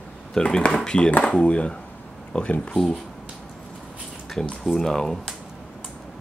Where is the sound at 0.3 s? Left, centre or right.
Centre.